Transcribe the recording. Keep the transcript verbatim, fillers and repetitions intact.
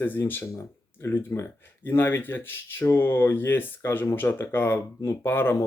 З іншими людьми. І навіть якщо є, скажімо, вже така, ну, пара.